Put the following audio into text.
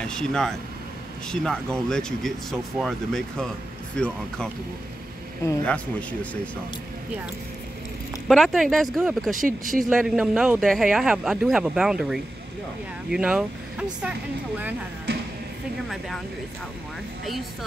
And she not gonna let you get so far as to make her feel uncomfortable. That's when she'll say something. Yeah. But I think that's good because she's letting them know that, hey, I do have a boundary. Yeah. You know? I'm starting to learn how to figure my boundaries out more. I used to.